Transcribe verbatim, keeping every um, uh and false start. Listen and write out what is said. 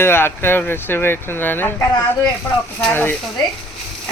అక్క ఫ్రెష్ అవుతుందని. అక్క రాదు, ఎప్పుడో ఒకసారి వస్తుంది.